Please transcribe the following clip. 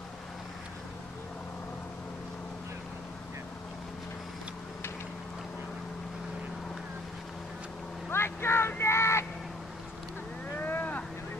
Let's go, Nick! Yeah!